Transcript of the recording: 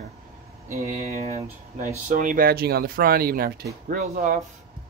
And nice Sony badging on the front, even after take the grills off.